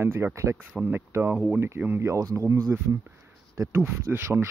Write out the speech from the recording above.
Einziger Klecks von Nektar, Honig irgendwie außen rumsiffen. Der Duft ist schon